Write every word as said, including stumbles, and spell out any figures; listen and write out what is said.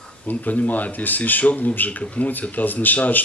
Он понимает, если еще глубже копнуть, это означает,